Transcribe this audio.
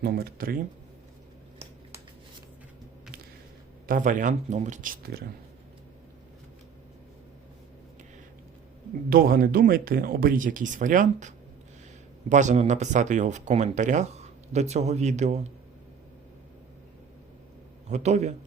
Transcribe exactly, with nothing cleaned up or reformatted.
Номер три та варіант номер чотири. Довго не думайте, оберіть якийсь варіант. Бажано написати його в коментарях до цього відео. Готові?